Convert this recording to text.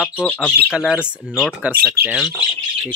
आप अब colours note कर सकते हैं कि।